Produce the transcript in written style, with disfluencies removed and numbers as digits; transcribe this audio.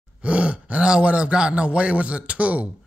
And I would have gotten away with it too.